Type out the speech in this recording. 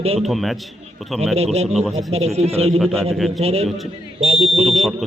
প্রথম ম্যাচ গোল শূন্য বাসে শেষ হয়েছে। তাদের খেলা টাইব্রেকার নিষ্পত্তি হচ্ছে। প্রথম শট।